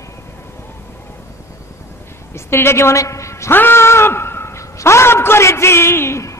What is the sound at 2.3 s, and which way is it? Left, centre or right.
A woman's voice, left.